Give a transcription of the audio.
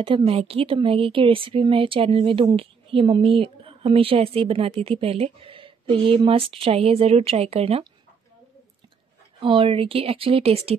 था मैगी, तो मैगी की रेसिपी मैं चैनल में दूंगी। ये मम्मी हमेशा ऐसे ही बनाती थी पहले, तो ये मस्ट ट्राई है, ज़रूर ट्राई करना। और ये एक्चुअली टेस्टी।